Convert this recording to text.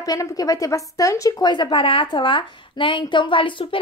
A pena porque vai ter bastante coisa barata lá, né? Então vale super